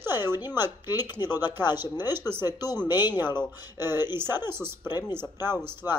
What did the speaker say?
Je u njima kliknilo, da kažem, nešto se tu menjalo i sada su spremni za pravu stvar.